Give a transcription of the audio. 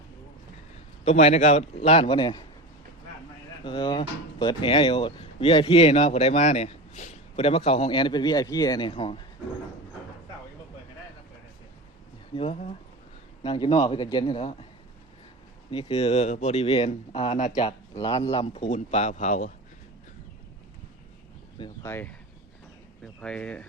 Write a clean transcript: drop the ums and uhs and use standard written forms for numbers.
ຕົວໃໝ່นี่ก็ร้านบ่เนี่ย เปิดแอร์อยู่ VIP เนาะ ผู้ใดมาเนี่ย ผู้ใดมาเข้าห้องแอร์นี่เป็น VIP เนี่ยห้อง เช้าอยู่บ่เปิดก็ได้ ถ้าเปิดให้เสร็จ เยอะ นั่งอยู่นอกเพิ่นก็เย็นอยู่แล้ว นี่คือบริเวณอาณาจักรร้านลำพูนปลาเผา เรือไฟ เรือไฟ